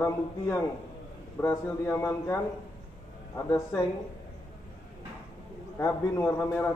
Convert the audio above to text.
Barang bukti yang berhasil diamankan ada seng, kabin warna merah.